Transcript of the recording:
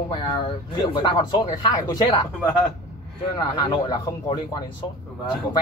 Mẹ, liệu người ta còn sốt cái khác thì tôi chết à? Cho nên là Hà Nội là không có liên quan đến sốt, chỉ có.